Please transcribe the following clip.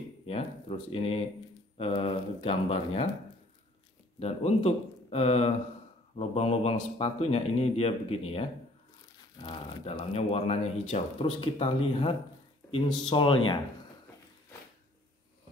Ya. Terus ini gambarnya. Dan untuk lubang-lubang sepatunya ini dia begini ya. Nah, dalamnya warnanya hijau. Terus kita lihat insolnya.